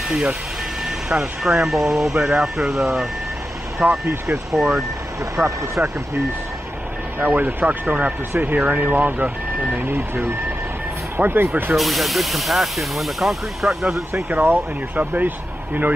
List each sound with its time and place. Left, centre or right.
0.1 s speech: centre
3.8 s speech: right
4.5 s speech: centre
5.3 s speech: right
7.2 s speech: right
11.7 s speech: centre
14.3 s speech: right